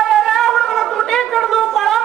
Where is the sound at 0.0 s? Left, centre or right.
Centre.